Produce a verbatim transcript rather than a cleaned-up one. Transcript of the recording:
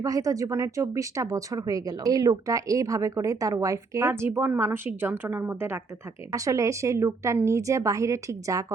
বিবাহিত জীবনের চব্বিশটা বছর হয়ে গেল, এই লোকটা এইভাবে করে তার ওয়াইফকে জীবন মানসিক যন্ত্রণার মধ্যে রাখতে থাকে। আসলে সেই লোকটা নিজে বাহিরে ঠিক যা।